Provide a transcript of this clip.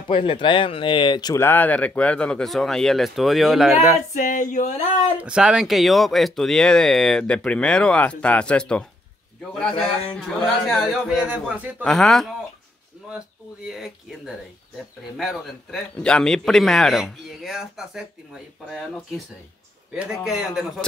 Pues le traen chulada de recuerdo lo que son ahí el estudio, la verdad. Hace llorar. Saben que yo estudié de primero hasta sexto. Yo gracias a Dios, fíjese, Juancito, Ajá. No estudié kinder, de primero, de entré. A mí primero. Y llegué hasta séptimo, ahí para allá no quise. Fíjese que donde nosotros.